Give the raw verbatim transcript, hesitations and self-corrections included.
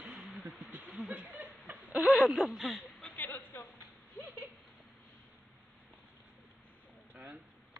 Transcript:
What the fuck? Okay, let's go. And.